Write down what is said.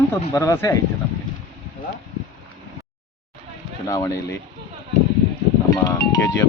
ಅಂತ ಒಂದು ಭರವಸೆ ಐತೆ ನಮಗೆ. ಚುನಾವಣೆಯಲ್ಲಿ ನಮ್ಮ KGF.